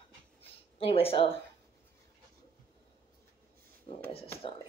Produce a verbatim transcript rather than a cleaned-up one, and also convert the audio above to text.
Anyway, so where's the stomach?